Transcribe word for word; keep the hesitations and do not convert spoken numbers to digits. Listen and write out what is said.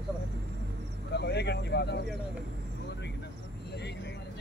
चलो एक घंटे बाद।